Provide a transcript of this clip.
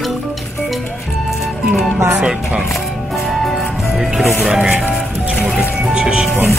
흑설탕 1kg에 2,570원.